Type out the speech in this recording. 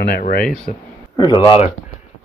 In that race. There's a lot of